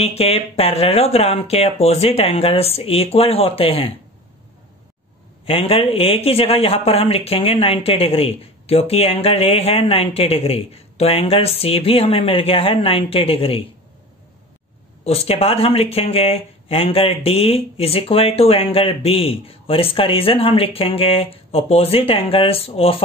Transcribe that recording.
के पैरेललोग्राम के opposite angles equal होते हैं। एंगल ए की जगह यहाँ पर हम लिखेंगे 90 डिग्री, क्योंकि एंगल ए है 90 डिग्री, तो एंगल सी भी हमें मिल गया है 90 डिग्री। उसके बाद हम लिखेंगे angle D is equal to angle B, और इसका रीजन हम लिखेंगे opposite angles of.